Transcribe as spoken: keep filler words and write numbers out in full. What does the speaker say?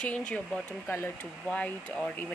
Change your bottom color to white or even